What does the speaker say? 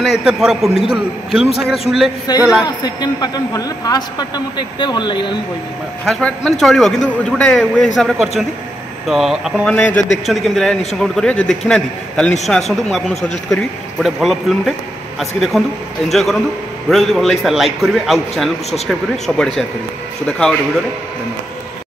ଏତେ ଫରକ ପଡ଼ୁନି, କିନ୍ତୁ ଫିଲ୍ମ ସାଙ୍ଗରେ ଶୁଣିଲେ। ସେକେଣ୍ଡ ପାର୍ଟଟା ଭଲ, ଫାର୍ଷ୍ଟ ପାର୍ଟଟା ମୋତେ ଏତେ ଭଲ ଲାଗିଲାନି ମୁଁ କହିବି। ଫାର୍ଷ୍ଟ ପାର୍ଟ ମାନେ ଚଳିବ, କିନ୍ତୁ ଗୋଟେ we ହିସାବରେ କରିଛନ୍ତି। ତ ଆପଣମାନେ ଯଦି ଦେଖିଛନ୍ତି କେମିତି ଲାଗିଲା ନିଶ୍ଚୟ କମେଣ୍ଟ କରିବେ। ଯଦି ଦେଖିନାହାନ୍ତି ତାହେଲେ ନିଶ୍ଚୟ ଆସନ୍ତୁ, ମୁଁ ଆପଣଙ୍କୁ ସଜେଷ୍ଟ କରିବି ଗୋଟେ ଭଲ ଫିଲ୍ମଟେ, ଆସିକି ଦେଖନ୍ତୁ, ଏନ୍ଜୟ କରନ୍ତୁ। ଭିଡ଼ିଓ ଯଦି ଭଲ ଲାଗିଛି ତାହେଲେ ଲାଇକ୍ କରିବେ ଆଉ ଚ୍ୟାନେଲକୁ ସବସ୍କ୍ରାଇବ୍ କରିବେ, ସବୁଆଡ଼େ ସେୟାର କରିବେ। ସୋ ଦେଖା ଗୋଟେ ଭିଡ଼ିଓରେ, ଧନ୍ୟବାଦ।